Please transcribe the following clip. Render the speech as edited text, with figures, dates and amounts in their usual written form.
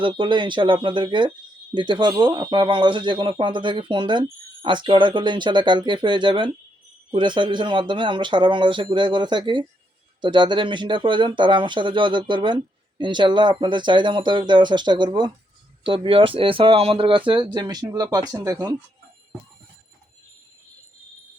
করলে ইনশাল্লাহ আপনাদেরকে দিতে পারবো। আপনারা বাংলাদেশের যে কোনো প্রান্ত থেকে ফোন দেন, আজকে অর্ডার করলে ইনশাল্লাহ কালকে পেয়ে যাবেন। কুরিয়ার সার্ভিসের মাধ্যমে আমরা সারা বাংলাদেশে কুরিয়ার করে থাকি। তো যাদের এই মেশিনটা প্রয়োজন তারা আমার সাথে যোগাযোগ করবেন, ইনশাল্লাহ আপনাদের চাহিদা মোতাবেক দেওয়ার চেষ্টা করব। তো ভিউয়ার্স, এছাড়াও আমাদের কাছে যে মেশিনগুলো পাচ্ছেন দেখুন।